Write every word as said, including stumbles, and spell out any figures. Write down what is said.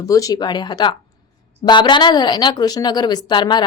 દબોચી પાડ્યા હતા. બાબરાના ધરાઈના કૃષ્ણનગર વિસ્તારમાં.